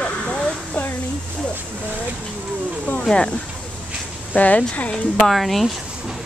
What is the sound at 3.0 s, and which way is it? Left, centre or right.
Speech, centre.